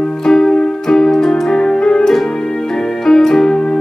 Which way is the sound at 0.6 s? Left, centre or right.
Centre.